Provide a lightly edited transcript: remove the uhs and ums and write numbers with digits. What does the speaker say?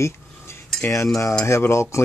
And have it all clean.